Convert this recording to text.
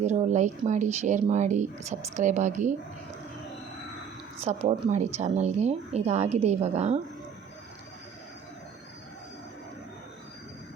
Like ಮಾಡಿ, share ಮಾಡಿ, subscribe ಆಗಿ ಸಪೋರ್ಟ್ ಮಾಡಿ ಚಾನಲ್ಗೆ. ಇದಾಗಿದೆ ಇವಾಗ.